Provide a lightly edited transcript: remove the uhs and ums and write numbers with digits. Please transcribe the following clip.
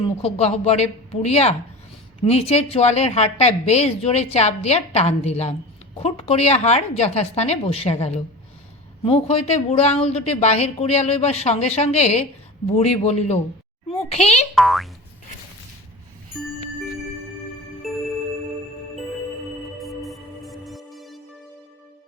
মুখগহ্বরে পুড়িয়া নিচের চোয়ালের হাড়টায় বেশ জোরে চাপ দিয়া টান দিলাম। খুট করিয়া হাড় যথাস্থানে বসিয়া গেল। মুখ হইতে বুড়ো আঙুল দুটি বাহির করিয়া লইবার সঙ্গে সঙ্গে বুড়ি বলিল, মুখী।